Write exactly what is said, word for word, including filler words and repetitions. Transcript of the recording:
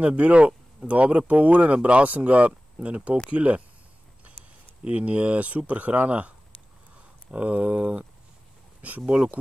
Nabiral dobre pol ure, nabral sem ga ene pol kile in je super hrana. Uh, še bolj okusna.